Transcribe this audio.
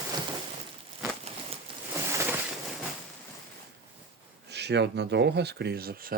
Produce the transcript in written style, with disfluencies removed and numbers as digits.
Ще одна довга, скоріш за все.